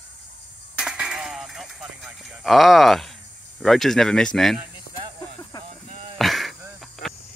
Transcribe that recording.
Oh, I'm not putting like you. Ah, roaches never miss, man. I missed that one. Oh no.